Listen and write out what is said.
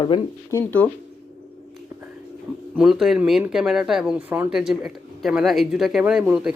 পারবেন। কিন্তু মূলত এর মেন ক্যামেরাটা এবং ফ্রন্টের যে একটা ক্যামেরা, এই দুটা ক্যামেরাই মূলত।